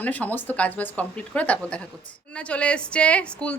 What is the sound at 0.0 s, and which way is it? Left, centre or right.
A woman's voice, centre.